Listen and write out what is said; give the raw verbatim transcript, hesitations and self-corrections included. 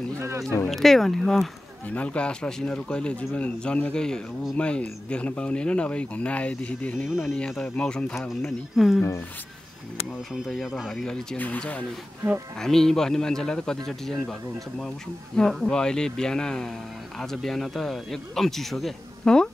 त्यही भनेको। हिमालको आसपास यिनीहरू कहिले जीवन जन्मेकै उमै देख्न पाउने होइनन्। अब घुम्न आएदेखि देख्ने हुन्। अनि यहाँ त मौसम थाहा हुन्न नि, मौसम त यहाँ त घरिघरि चेन्ज हुन्छ। अनि हामी यहीँ बस्ने मान्छेलाई त कतिचोटि चेन्ज भएको हुन्छ मौसम। अब अहिले बिहान, आज बिहान त एकदम चिसो के। हो।